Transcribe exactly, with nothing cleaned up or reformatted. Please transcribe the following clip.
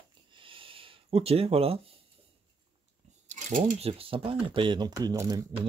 Ok, voilà. Bon, c'est sympa, il n'y a pas non plus énormément,